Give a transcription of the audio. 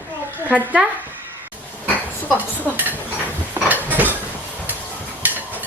가자. 수건, 수건.